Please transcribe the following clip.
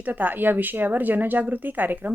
या विषयावर जनजागृती कार्यक्रम.